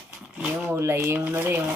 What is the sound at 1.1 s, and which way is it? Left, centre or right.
Stir, right.